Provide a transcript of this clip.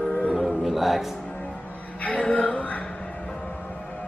Relax. Hello.